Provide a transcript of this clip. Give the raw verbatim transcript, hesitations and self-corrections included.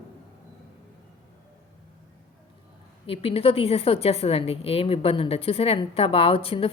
ఈ పిన్నుతో తీసేస్తే వచ్చేస్తుందండి, ఏం ఇబ్బంది ఉండదు. చూసారా ఎంత బాగా వచ్చిందో.